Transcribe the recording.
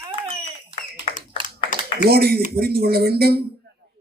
மோடி இதை புரிந்து கொள்ள வேண்டும்.